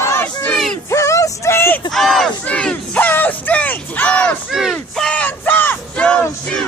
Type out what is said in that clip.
Our streets! Whose streets? Our streets! Whose streets? Our streets! Hands up! Don't shoot!